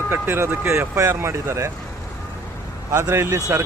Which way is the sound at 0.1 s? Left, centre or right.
Right.